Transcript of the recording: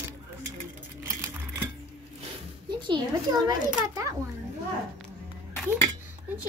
But you already got that one. What? Nichi.